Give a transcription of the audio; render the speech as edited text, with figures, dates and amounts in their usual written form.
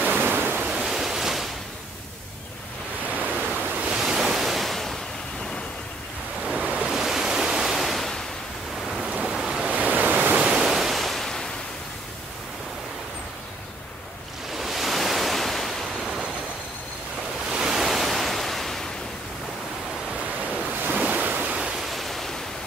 (no speech)